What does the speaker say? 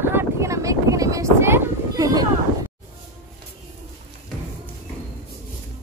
পাহাড় থেকে না মেঘ থেকে নেমে এসছে।